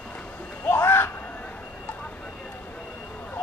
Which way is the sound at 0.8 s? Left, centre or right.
Left.